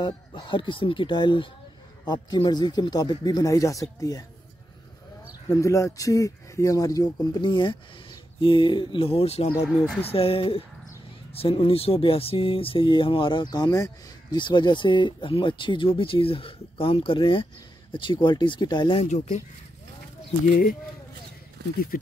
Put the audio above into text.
हर किस्म की टाइल आपकी मर्ज़ी के मुताबिक भी बनाई जा सकती है। अल्हम्दुलिल्लाह अच्छी ये हमारी जो कंपनी है, ये लाहौर इस्लामाबाद में ऑफिस है। सन 1982 से ये हमारा काम है, जिस वजह से हम अच्छी जो भी चीज़ काम कर रहे हैं, अच्छी क्वालिटीज़ की टाइलें हैं जो कि ये इनकी।